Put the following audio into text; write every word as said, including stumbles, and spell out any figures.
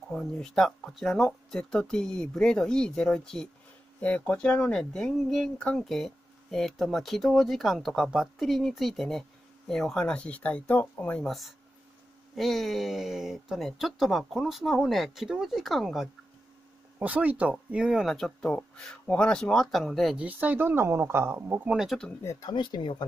購入したこちらのゼットティーイーブレードイーゼロいち、えー、こちらのね、電源関係、えーと、まあ、起動時間とかバッテリーについてね、えー、お話ししたいと思います。えーとね、ちょっとまあ、このスマホね、起動時間が遅いというようなちょっとお話もあったので、実際どんなものか、僕もね、ちょっとね、試してみようかな。